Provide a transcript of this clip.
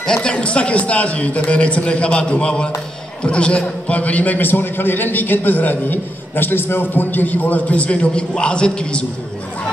Ne, to je úcta ke stáří, víte, my nechceme nechávat doma, vole, protože pan Vilímek, my jsme ho nechali jeden víkend bez hraní, našli jsme ho v pondělí, vole, v bezvědomí u AZ kvízu, ty vole.